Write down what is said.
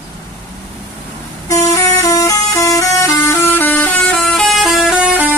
(no speech)